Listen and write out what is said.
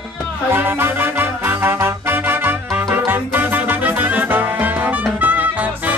Ay, ay, Rebeca. Pero me di con la sorpresa que estaba con otro.